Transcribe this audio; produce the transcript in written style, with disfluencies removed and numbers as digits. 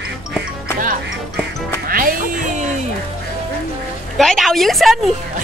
Mày. Gội đầu dưỡng sinh.